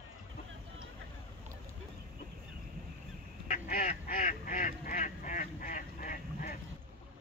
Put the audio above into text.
(no speech)